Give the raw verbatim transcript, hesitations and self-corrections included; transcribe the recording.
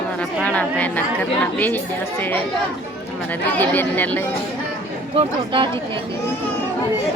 અમારા ભાણાભાઈના ઘરના બેસી ગયા છે અમારા દીદી બેનને લઈને. થોડું થોડું ટાઢી થઈ ગઈ.